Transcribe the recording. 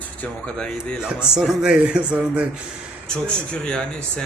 Türkçem o kadar iyi değil ama. Sorun değil, sorun değil. Çok şükür yani.